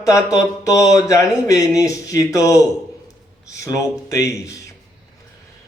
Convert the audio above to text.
তত্ত্ব জানিবে নিশ্চিত। শ্লোক 23।